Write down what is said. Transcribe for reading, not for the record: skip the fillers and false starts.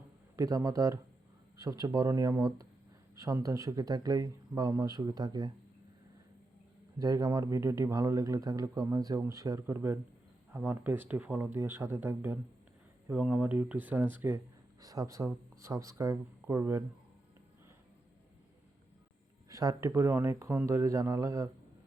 পিতামাতার সবচেয়ে বড় নিয়ামত। সন্তান সুখে থাকলেই বাবা মা সুখে থাকে। যাই হোক, আমার ভিডিওটি ভালো লাগলে থাকলে কমেন্টস এবং শেয়ার করবেন। আমার পেজটি ফলো দিয়ে সাথে থাকবেন এবং আমার ইউটিউব চ্যানেলকে সাবস্ক্রাইব করবেন। শার্টটি পরে অনেকক্ষণ ধরে জানালার।